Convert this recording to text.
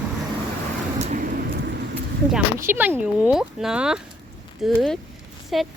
잠시만요. 하나, 둘, 셋.